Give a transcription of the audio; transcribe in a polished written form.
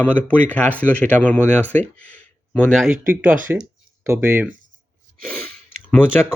আমাদের পরীক্ষায় আসছিল সেটা আমার মনে আছে, মনে একটু একটু আসে। তবে মোজাক।